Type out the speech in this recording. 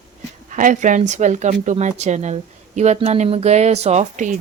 Hi friends, welcome to my channel. ಇವತ್ತು ನಾನು ನಿಮಗೆ ಸಾಫ್ಟ್.